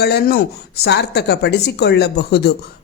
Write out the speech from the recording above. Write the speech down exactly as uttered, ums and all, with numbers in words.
ಗಳನ್ನು ಸಾರ್ಥಕಪಡಿಸಿಕೊಳ್ಳಬಹುದು.